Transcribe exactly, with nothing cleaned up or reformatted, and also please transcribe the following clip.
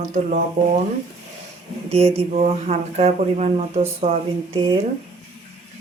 মতো লবণ দিয়ে দিব, হালকা পরিমাণ মতো সয়াবিন তেল।